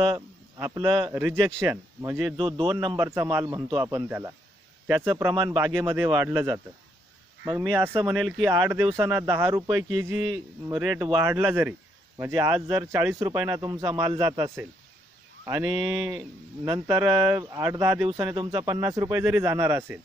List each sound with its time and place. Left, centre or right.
0.6 s speech: centre
2.3 s a man's voice: right
3.1 s speech: centre
5.7 s speech: centre